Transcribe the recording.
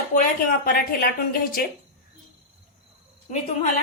पोळ्या किंवा पराठे लाटून घ्यायचे. मी तुम्हाला.